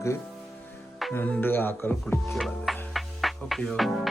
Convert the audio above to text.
நின்று ஆக்கள் குளிக்கிறது. ஓகேயோ.